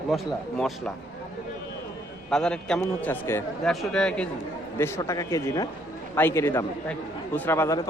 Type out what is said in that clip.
মশলা। মশলা। বাজারে কেমন হচ্ছে আজকে? 150 টাকা কেজি। 150 টাকা কেজি না? পাইকারি দামে? খুচরা বাজারে তো।